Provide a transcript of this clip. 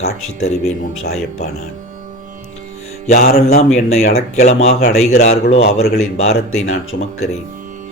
காட்சி தருவேன் உன் சாயப்பா நான். யாரெல்லாம் என்னை அடைக்கலமாக அடைகிறார்களோ அவர்களின் பாரத்தை நான் சுமக்கிறேன்.